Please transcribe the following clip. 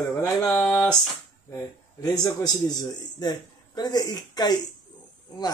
でございます。ね、冷蔵庫シリーズ。ね、これで一回、まあ。